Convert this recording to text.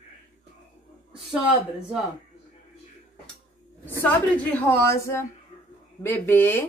Sobras, ó. Sobra de rosa bebê.